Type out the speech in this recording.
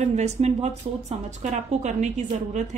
Investment बहुत सोच समझकर आपको करने की ज़रूरत है।